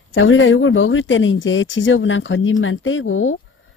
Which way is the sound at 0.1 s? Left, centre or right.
Left.